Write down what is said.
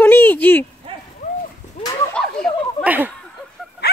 Conigli!